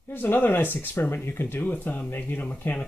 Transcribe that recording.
Here's another nice experiment you can do with a magnetomechanical